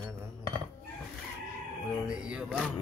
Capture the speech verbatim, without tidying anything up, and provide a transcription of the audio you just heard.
Iya, Bang.